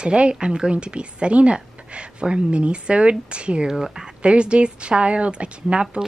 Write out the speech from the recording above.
Today I'm going to be setting up for Minisode 2, Thursday's Child. I cannot